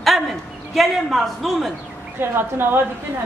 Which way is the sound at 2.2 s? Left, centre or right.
Right.